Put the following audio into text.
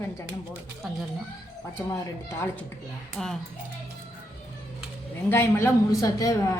அஞ்செண்ணம் போதும். அஞ்செண்ணம். பச்சை மிளகா ரெண்டு தாளிச்சு விட்டுக்கலாம். வெங்காயமெல்லாம் முழுசாத்த.